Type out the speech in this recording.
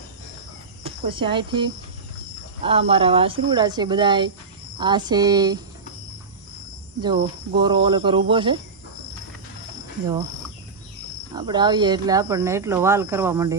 પછી અહીંથી આ મારા વાસરુડા છે બધાય. આ છે જો ગોરો ઓલો પર ઊભો છે. જો આપણે આવીએ એટલે આપણને એટલો વાલ કરવા માંડે.